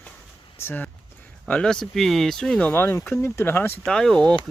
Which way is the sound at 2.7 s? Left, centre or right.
Left.